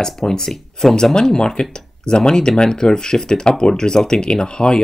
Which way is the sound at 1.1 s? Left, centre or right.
Centre.